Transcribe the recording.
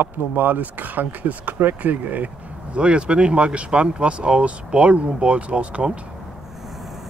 Abnormales, krankes Crackling, ey. So, jetzt bin ich mal gespannt, was aus Ballroom Balls rauskommt.